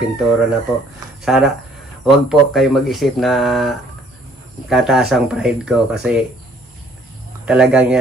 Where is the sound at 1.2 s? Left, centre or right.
Centre.